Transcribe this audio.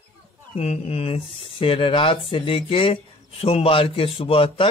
से रात से लेके सोमवार के सुबह तक।